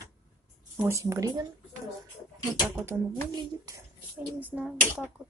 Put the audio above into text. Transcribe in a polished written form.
8 гривен. Вот так вот он выглядит. Я не знаю, вот так вот.